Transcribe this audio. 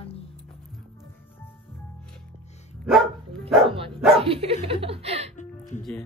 아니. 왜 이렇게 가만히 있지? 이제.